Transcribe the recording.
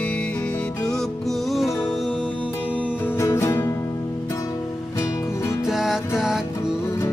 Hidupku, ku tak takut.